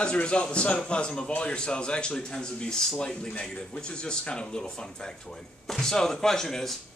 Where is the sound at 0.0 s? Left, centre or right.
Left.